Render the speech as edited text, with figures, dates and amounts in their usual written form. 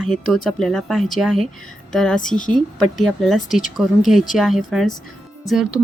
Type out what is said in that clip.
आहे तोच आपल्याला पाहिजे आहे. तर अशी ही पट्टी आपल्याला स्टिच करून घ्यायची आहे फ्रेंड्स. जर